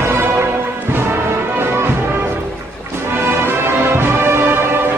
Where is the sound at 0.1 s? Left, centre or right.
Right.